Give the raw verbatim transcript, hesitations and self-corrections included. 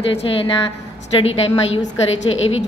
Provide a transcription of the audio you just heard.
જે છે એના સ્ટડી ટાઈમમાં યુઝ કરે છે. એવી જ.